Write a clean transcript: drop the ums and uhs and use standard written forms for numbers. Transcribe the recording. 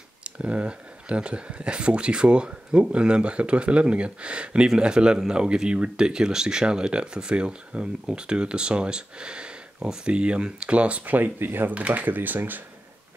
Down to f44, oh, and then back up to f11 again. And even at f11, that will give you ridiculously shallow depth of field, all to do with the size of the glass plate that you have at the back of these things.